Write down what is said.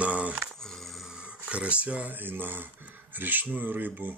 На карася и на речную рыбу.